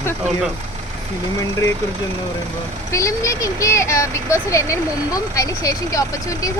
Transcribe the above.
Film എൻട്രിയെ കുറിച്ച് എന്ന് പറയുമ്പോൾ? ഫിലിമിലേക്ക് എനിക്ക് ബിഗ് ബോസ് വരുന്നതിന് മുമ്പും അതിന് ശേഷം എനിക്ക് ഓപ്പർച്യൂണിറ്റീസ്.